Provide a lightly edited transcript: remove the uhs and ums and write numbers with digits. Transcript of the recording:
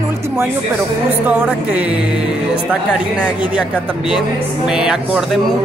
Último año, pero justo ahora que está Karina Guidi acá también, me acordé mucho.